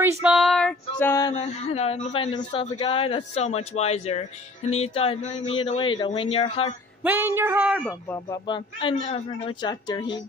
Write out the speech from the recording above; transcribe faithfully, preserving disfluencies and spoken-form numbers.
Smart son, and find himself a guy that's so much wiser. And he thought maybe the way to win your heart, win your heart, bum bum bum bum. And never know which doctor he.